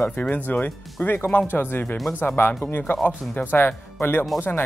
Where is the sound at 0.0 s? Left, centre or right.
Left.